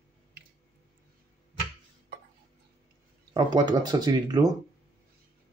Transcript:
M ap pran 30 santilit dlo.